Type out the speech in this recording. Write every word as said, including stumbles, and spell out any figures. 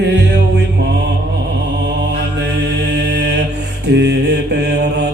วิมา เน ทีเปร